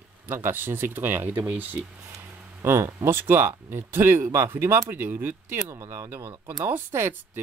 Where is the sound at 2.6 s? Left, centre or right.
Right.